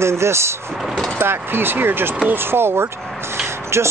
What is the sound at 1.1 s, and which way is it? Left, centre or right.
Speech, right.